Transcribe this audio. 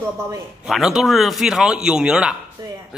多宝贝，反正都是非常有名的。对。